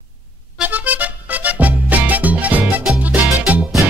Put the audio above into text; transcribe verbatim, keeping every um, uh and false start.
(no speech)